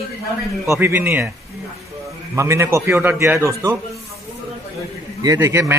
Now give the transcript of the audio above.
Coffee पीनी है? Mummy ने कॉफ़ी ऑर्डर दिया है दोस्तों। ये देखिए।